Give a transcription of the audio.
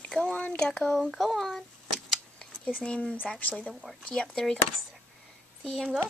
Go on, Gecko, go on. His name is actually the Wart. Yep, there he goes. See him go?